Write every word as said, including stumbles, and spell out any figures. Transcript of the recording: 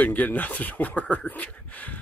Couldn't get nothing to work.